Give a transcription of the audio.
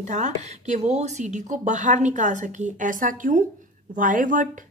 था कि वो सीडी को बाहर निकाल सकी। ऐसा क्यों? Why what?